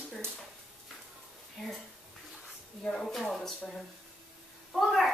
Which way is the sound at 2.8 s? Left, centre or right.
Centre.